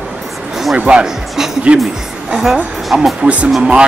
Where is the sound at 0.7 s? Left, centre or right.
Centre.